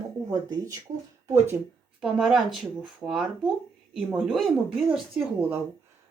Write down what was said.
У водичку, потім в помаранчеву фарбу і малюємо білочці голову.